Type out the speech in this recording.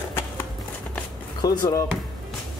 Close it up.